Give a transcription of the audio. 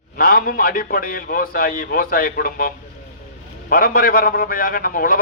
நாமும் அடிப்படையில் விவசாயி, விவசாய குடும்பம். பரம்பரை பரம்பரையாக நம்ம உழவர்.